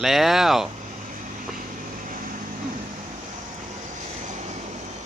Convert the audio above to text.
แล้ว